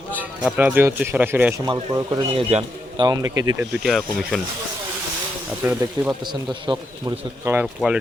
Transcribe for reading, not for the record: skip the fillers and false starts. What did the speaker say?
আপনারা যে হচ্ছে সরাসরি এসে মাল ক্রয় করে নিয়ে যান, তাও আমরা কেজিতে 2 টাকা কমিশন। আপনারা দেখতেই পাচ্ছেন দর্শক, মরিচের কালার কোয়ালিটি।